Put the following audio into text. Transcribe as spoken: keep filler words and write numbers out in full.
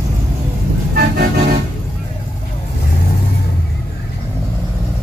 (no speech)